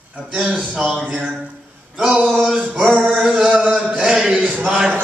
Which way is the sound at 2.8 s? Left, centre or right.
Right.